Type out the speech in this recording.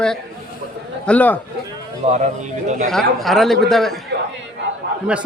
ಅಲ್ಲೋ? ಆರಲ್ಲಿಗೆ ಬಿದ್ದಾವೆ. ನಿಮ್ಮ ಹೆಸರು?